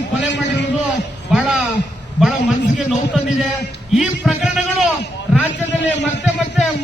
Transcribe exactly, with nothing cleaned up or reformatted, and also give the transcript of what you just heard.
ಕೊಲೆ ಮಾಡಿರುವುದು ಬಹಳ ಬಹಳ ಮನಸ್ಸಿಗೆ ನೋವು ತಂದಿದೆ. ಈ ಪ್ರಕರಣಗಳು ರಾಜ್ಯದಲ್ಲಿ ಮತ್ತೆ ಮತ್ತೆ.